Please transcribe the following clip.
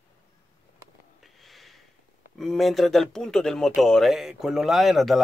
Mentre dal punto del motore, quello là era dalla